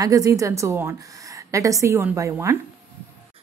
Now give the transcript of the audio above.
Magazines and so on. Let us see one by one.